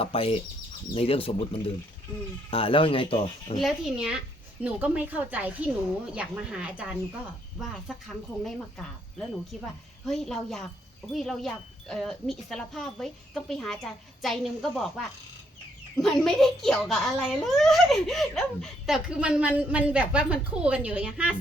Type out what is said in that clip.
ลับไปในเรื่องสมมุติเหมือนเดิม อืม แล้วยังไงต่อ แล้วทีเนี้ยหนูก็ไม่เข้าใจที่หนูอยากมาหาอาจารย์หนูก็ว่าสักครั้งคงได้มากราบ แล้วหนูคิดว่าเฮ้ยเราอยากเฮ้ยเราอยากมีอิสรภาพไว้ต้องไปหาอาจารย์ใจหนึ่งก็บอกว่า มันไม่ได้เกี่ยวกับอะไรเลย แล้วแต่คือมันแบบว่ามันคู่กันอยู่ไง